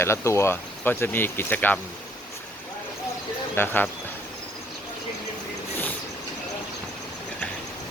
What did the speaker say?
แต่ละตัวก็จะมีกิจกรรม นะครับ